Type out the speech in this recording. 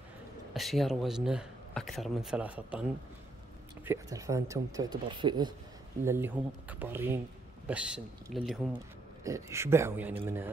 السيارة وزنه أكثر من 3 طن. فئة الفانتوم تعتبر فئة للي هم كبارين بالسن، للي هم شبعوا يعني من.